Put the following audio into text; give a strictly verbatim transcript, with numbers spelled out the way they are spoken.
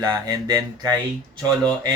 And then kay Cholo.